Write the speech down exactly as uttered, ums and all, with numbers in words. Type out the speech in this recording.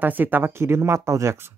Ele tava querendo matar o Jackson.